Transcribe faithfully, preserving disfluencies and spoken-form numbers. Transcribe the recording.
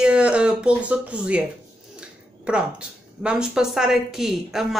uh, pô-los a cozer. Pronto, vamos passar aqui a